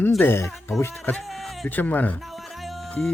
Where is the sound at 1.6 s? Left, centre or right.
Left.